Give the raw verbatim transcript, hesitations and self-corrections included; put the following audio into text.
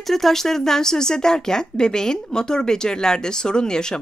Taşlarından söz ederken bebeğin motor becerilerde sorun yaşaması